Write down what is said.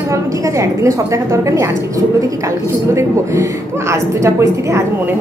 ভাবলাম ঠিক আছে, একদিনে সব দেখার দরকার নেই, আজকে কিছুগুলো দেখি, কাল কিছুগুলো দেখবো। তো আজ তো যা পরিস্থিতি, আজ মনে